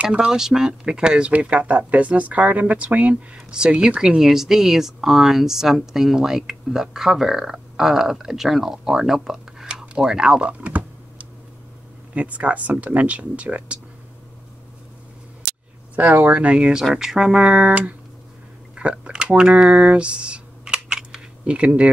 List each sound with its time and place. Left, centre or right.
0.0 s speech: centre
0.3 s speech: centre
10.7 s a sound: right
12.1 s speech: right
16.0 s speech: right
18.8 s a sound: centre